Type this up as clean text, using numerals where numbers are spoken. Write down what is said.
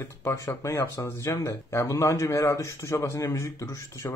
Başlatmayı yapsanız diyeceğim de. Yani bunda anca herhalde şu tuşa basınca müzik durur, şu tuşa.